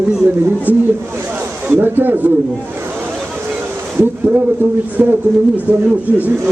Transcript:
Управління міліції наказуємо відправити у відставку міністра внутрішніх.